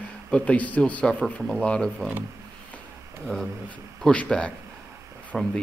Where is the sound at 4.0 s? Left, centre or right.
Centre.